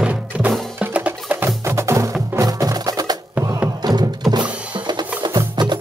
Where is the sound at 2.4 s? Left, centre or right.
Right.